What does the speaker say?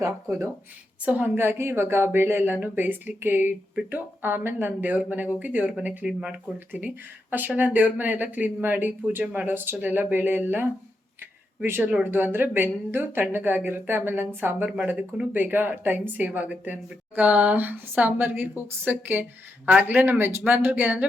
ಹಾಕೋದು. ಸೊ ಹಾಗಾಗಿ ಇವಾಗ ಬೇಳೆ ಎಲ್ಲನೂ ಬೇಯಿಸ್ಲಿಕ್ಕೆ ಇಟ್ಬಿಟ್ಟು ಆಮೇಲೆ ನಾನು ದೇವ್ರ ಮನೆಗೆ ಹೋಗಿ ದೇವ್ರ ಮನೆ ಕ್ಲೀನ್ ಮಾಡ್ಕೊಳ್ತೀನಿ. ಅಷ್ಟರಲ್ಲಿ ನಾನು ದೇವ್ರ ಮನೆ ಎಲ್ಲ ಕ್ಲೀನ್ ಮಾಡಿ ಪೂಜೆ ಮಾಡೋ ಅಷ್ಟರಲ್ಲೆಲ್ಲ ಬೇಳೆ ಎಲ್ಲ ವಿಷಲ್ ಹೊಡೆದು, ಅಂದರೆ ಬೆಂದು ತಣ್ಣಗಾಗಿರುತ್ತೆ. ಆಮೇಲೆ ನಂಗೆ ಸಾಂಬಾರು ಮಾಡೋದಕ್ಕೂ ಬೇಗ ಟೈಮ್ ಸೇವ್ ಆಗುತ್ತೆ ಅಂದ್ಬಿಟ್ಟು. ಇವಾಗ ಸಾಂಬಾರಿಗೆ ಕೂಗ್ಸೋಕ್ಕೆ ಆಗಲೇ ನಮ್ಮ ಯಜಮಾನ್ರಿಗೆ ಏನಂದರೆ.